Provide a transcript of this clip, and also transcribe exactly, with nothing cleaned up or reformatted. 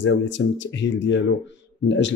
الزاوية تم التأهيل ديالو من أجل.